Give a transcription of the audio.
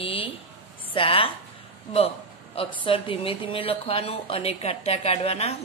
સા બ. અક્ષર ધીમે ધીમે લખવાનું અને ઘાટા કાઢવાના.